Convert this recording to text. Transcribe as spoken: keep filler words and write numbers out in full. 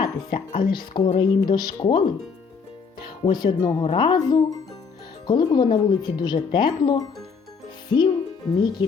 Але ж скоро їм до школи. Ось одного разу, коли було на вулиці дуже тепло, сів Мікі.